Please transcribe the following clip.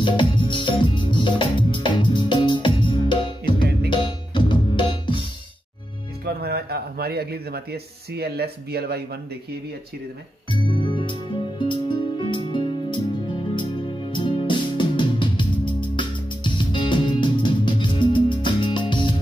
इसका एंडिंग। इसके बाद हमारी अगली रिदम आती है CLSBLY1। देखिए ये भी अच्छी रिदम है।